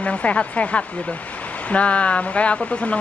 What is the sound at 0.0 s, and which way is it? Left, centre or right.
Speech, left.